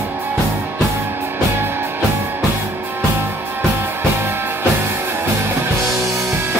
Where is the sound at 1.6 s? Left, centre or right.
Right.